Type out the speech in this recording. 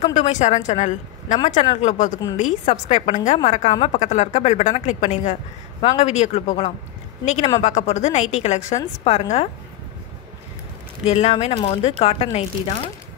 Welcome to my Sharan channel. நம்ம சேனலுக்குள்ளே போகிறதுக்கு முன்னாடி சப்ஸ்கிரைப் பண்ணுங்கள், மறக்காமல் பக்கத்தில் இருக்க பெல் பட்டனை கிளிக் பண்ணிடுங்க. வாங்க வீடியோக்குள்ளே போகலாம். இன்றைக்கி நம்ம பார்க்க போகிறது நைட்டி கலெக்ஷன்ஸ். பாருங்கள், இது எல்லாமே நம்ம வந்து காட்டன் நைட்டி தான்.